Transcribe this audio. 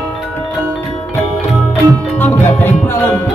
Anggadhahi pralambang.